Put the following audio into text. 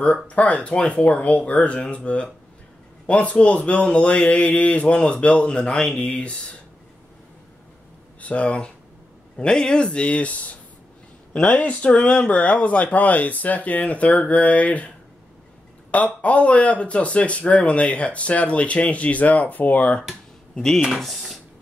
Probably the 24 volt versions, but one school was built in the late 80s, one was built in the 90s. So, and they used these. And I used to remember, I was like probably second, third grade, up all the way up until sixth grade when they had sadly changed these out for these.